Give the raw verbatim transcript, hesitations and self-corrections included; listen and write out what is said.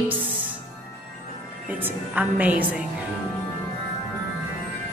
It's amazing.